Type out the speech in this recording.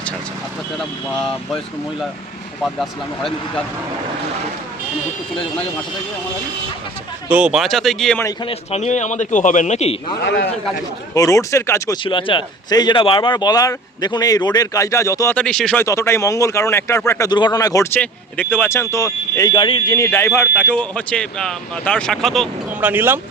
আচ্ছা আচ্ছা। আস্তে আস্তে একটা বয়স্ক মহিলা ওপার দিয়ে আসছিলাম, আমি হরেন দিতে যাচ্ছিলাম, উনি হুট করে চলে ওনাকে বাঁচাতে গিয়ে আমার গাড়ি। আচ্ছা, তো বাঁচাতে গিয়ে মানে এখানে স্থানীয় আমাদের কেউ হবেন নাকি? ও রোডসের কাজ করছিল। আচ্ছা, সেই যেটা বারবার বলার, দেখুন এই রোডের কাজটা যত তাড়াতাড়ি শেষ হয় ততটাই মঙ্গল, কারণ একটার পর একটা দুর্ঘটনা ঘটছে, দেখতে পাচ্ছেন। তো এই গাড়ির যিনি ড্রাইভার তাকেও হচ্ছে তার সাক্ষাৎও আমরা নিলাম।